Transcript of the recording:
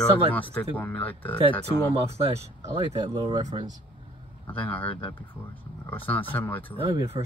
Something like stick on me like the tattoo on my flesh. I like that little reference. I think I heard that before somewhere, or something similar to it. That might be the first.